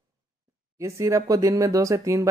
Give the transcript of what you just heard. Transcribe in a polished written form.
इस सिरप को दिन में 2 से 3 बार।